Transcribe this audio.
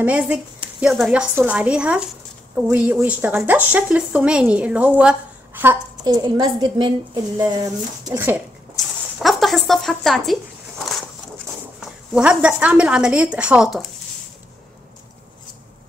نماذج يقدر يحصل عليها ويشتغل. ده الشكل الثماني اللي هو حق المسجد من الخارج. هفتح الصفحة بتاعتي وهبدأ أعمل عملية إحاطة.